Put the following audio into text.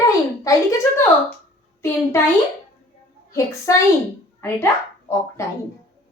তাই লিখেছো তো? পেন্টাইন, হেক্সাইন, আর এটা অকটাইন।